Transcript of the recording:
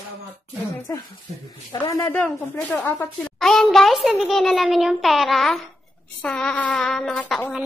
Tara na dong, kompleto. Apat sila. Ayan guys, nabigay na namin yung pera sa mga tauhan.